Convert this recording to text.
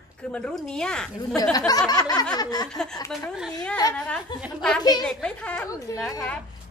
คือมันรุ่นเนี้ย รุ่นเดียวกัน มันรุ่นเนี้ยนะคะมันตามเด็กๆไม่ทันนะคะ